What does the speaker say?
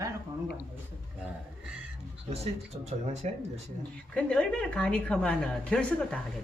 요새 좀 조용한 시간입니다, 요새. 근데 얼마나 간이 크면은 결석을 다 하겠.